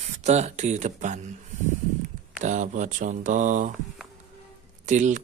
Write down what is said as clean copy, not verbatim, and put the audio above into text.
Ta di depan. Kita buat contoh.